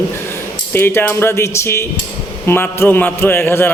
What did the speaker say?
তো এটা আমরা দিচ্ছি মাত্র মাত্র 1000।